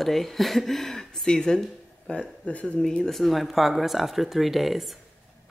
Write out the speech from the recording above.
Holiday season, but this is me. This is my progress after 3 days.